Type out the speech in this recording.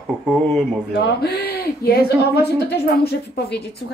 Uhu, mówiłem. No, Jezu, o właśnie to też wam muszę powiedzieć. Słuchajcie.